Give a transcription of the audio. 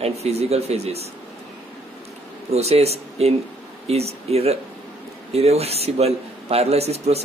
And physical phases. Process in is irreversible. Pyrolysis process.